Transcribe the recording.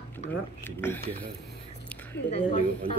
Đó.